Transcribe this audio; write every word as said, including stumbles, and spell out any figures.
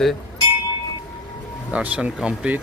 Darshan complete.